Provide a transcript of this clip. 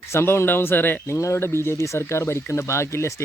സംഭവം ഉണ്ടാവും സാറേ. നിങ്ങളുടെ BJP സർക്കാർ ഭരിക്കുന്ന ബാക്കിയുള്ള.